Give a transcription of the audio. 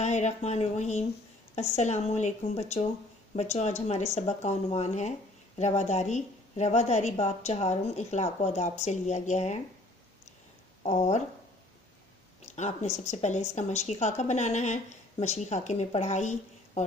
बिस्मिल्लाहिर्रहमानिर्रहीम। अस्सलामुअलैकुम बच्चों। आज हमारे सबक का उन्वान है रवादारी। रवादारी बाब चहारुम इखलाक व आदाब से लिया गया है और आपने सबसे पहले इसका मश्की खाका बनाना है। मश्की खाके में पढ़ाई और।